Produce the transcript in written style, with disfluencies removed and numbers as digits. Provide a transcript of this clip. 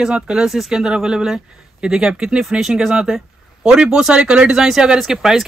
के साथ कलर्स इसके अंदर अवेलेबल है। ये देखिए आप कितनी फिनिशिंग के साथ है। और भी बहुत सारे कलर डिजाइन है। अगर इसके प्राइस।